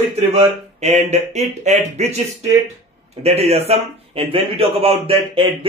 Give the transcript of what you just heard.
River, and it at which state? That is Assam. And when we talk about that at